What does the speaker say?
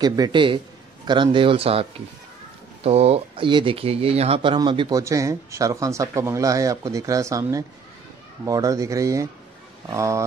के बेटे करण देओल साहब की। तो ये देखिए, ये यहाँ पर हम अभी पहुँचे हैं। शाहरुख खान साहब का बंगला है, आपको दिख रहा है सामने बॉर्डर दिख रही है। और।